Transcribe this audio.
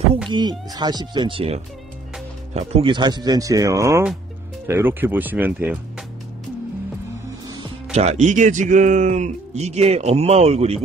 폭이 40cm예요. 자, 폭이 40cm예요. 자, 이렇게 보시면 돼요. 자, 이게 지금, 이게 엄마 얼굴이고,